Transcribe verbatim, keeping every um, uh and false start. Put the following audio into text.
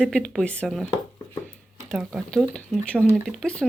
Це підписано. Так, а тут нічого не підписано.